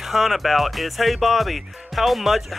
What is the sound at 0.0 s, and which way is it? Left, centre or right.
Speech, centre.